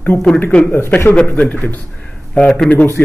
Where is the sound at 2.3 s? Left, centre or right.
Centre.